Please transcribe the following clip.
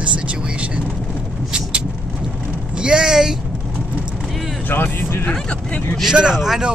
Situation. Yay! Dude, John, you did it. I think a pimple. Shut up! I know.